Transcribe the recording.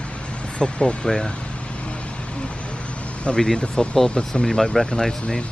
A football player. Not really into football, but somebody might recognise the name.